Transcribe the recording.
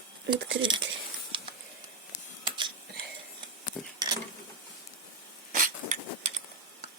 Відкрити.